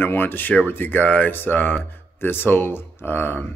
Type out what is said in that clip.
I wanted to share with you guys this whole